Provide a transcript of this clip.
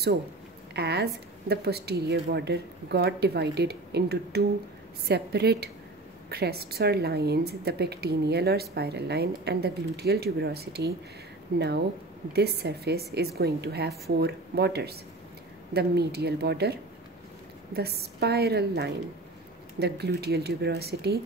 So, as the posterior border got divided into two separate crests or lines, the pectineal or spiral line and the gluteal tuberosity, now this surface is going to have four borders: the medial border, the spiral line, the gluteal tuberosity,